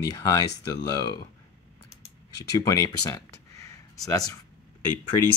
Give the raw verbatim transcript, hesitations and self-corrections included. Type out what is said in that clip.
The highs to the low, actually two point eight percent. So that's a pretty